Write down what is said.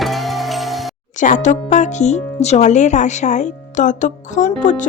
চাতক পাখি জলের আশায় ততক্ষণ পর্যন্ত।